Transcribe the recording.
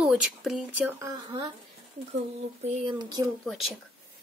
Ангелочек прилетел. Ага, глупый ангелочек.